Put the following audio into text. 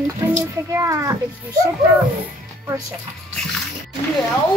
When you figure out if you should vote or shouldn't. No.